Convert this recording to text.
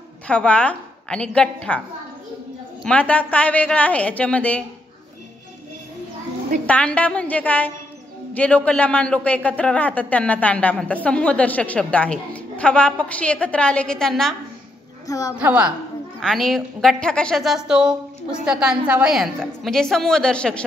थवा आणि गठ्ठा. मग आता काय वेगळं आहे याच्यामध्ये? तांडा म्हणजे काय? जे लोक लहान लोक एकत्र राहतात त्यांना तांडा म्हणतात, समूहदर्शक शब्द आहे. थवा, पक्षी एकत्र आले की त्यांना थवा. आणि गठ्ठा कशाचा असतो? पुस्तकांचा, वह्यांचा, म्हणजे समूहदर्शक.